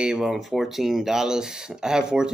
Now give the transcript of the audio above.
Gave $14. I have 14.